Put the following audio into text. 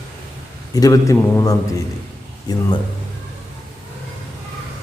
23-ാം തീയതി ഇന്ന്.